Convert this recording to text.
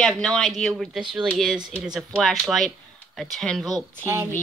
I have no idea what this really is. It is a flashlight, a 10-volt TV.